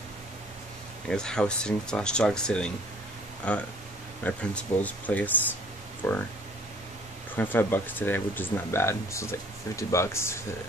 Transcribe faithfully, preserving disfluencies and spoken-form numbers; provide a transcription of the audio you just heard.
I guess house sitting slash dog sitting at my principal's place for twenty-five bucks today, which is not bad. So it's like fifty bucks.